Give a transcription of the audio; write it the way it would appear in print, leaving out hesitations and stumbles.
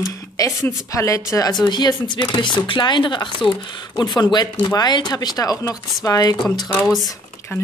Essence Palette. Also hier sind es wirklich so kleinere. Ach so, und von Wet n Wild habe ich da auch noch zwei. Kommt raus.